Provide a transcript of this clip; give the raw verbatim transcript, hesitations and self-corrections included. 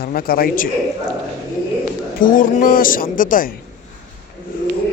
धारणा करायची. पूर्ण शांतता आहे.